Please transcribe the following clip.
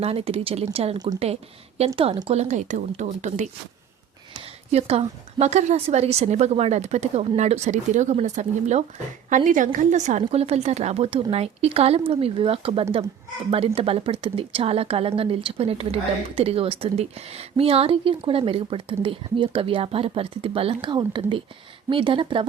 రుణాన్ని తిరిగి చెల్లించాలనుకుంటే ఎంతో అనుకూలంగా అయితే ఉంటూ ఉంటుంది. ఈ యొక్క మకర రాశి వారికి శని భగవానుడు అధిపతిగా ఉన్నాడు. శని తిరోగమన సమయంలో అన్ని రంగాల్లో సానుకూల ఫలితాలు రాబోతున్నాయి. ఈ కాలంలో మీ వివాహ బంధం మరింత బలపడుతుంది. చాలా కాలంగా నిలిచిపోయినటువంటి డబ్బు తిరిగి వస్తుంది. మీ ఆరోగ్యం కూడా మెరుగుపడుతుంది. మీ యొక్క వ్యాపార పరిస్థితి బలంగా ఉంటుంది. మీ ధన